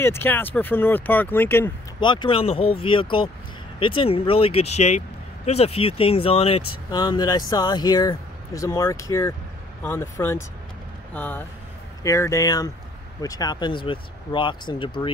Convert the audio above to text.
It's Casper from NorthPark Lincoln. Walked around the whole vehicle. It's in really good shape. There's a few things on it that I saw here. There's a mark here on the front air dam, which happens with rocks and debris.